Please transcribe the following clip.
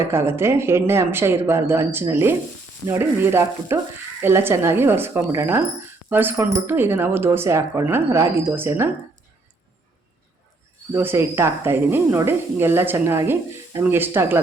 ಬೇಕಾಗತ್ತೆ. ಎಣ್ಣೆ ಅಂಶ ಇರಬಾರ್ದು ಹಂಚಿನಲ್ಲಿ. ನೋಡಿ, ನೀರು ಹಾಕ್ಬಿಟ್ಟು ಎಲ್ಲ ಚೆನ್ನಾಗಿ ಒರೆಸ್ಕೊಂಬಿಡೋಣ. ಒರೆಸ್ಕೊಂಡ್ಬಿಟ್ಟು ಈಗ ನಾವು ದೋಸೆ ಹಾಕ್ಕೊಳ್ಳೋಣ. ರಾಗಿ ದೋಸೆನ ದೋಸೆ ಹಿಟ್ಟು ಹಾಕ್ತಾಯಿದ್ದೀನಿ. ನೋಡಿ, ಹಿಂಗೆಲ್ಲ ಚೆನ್ನಾಗಿ ನಮಗೆ ಎಷ್ಟು ಅಗಲ.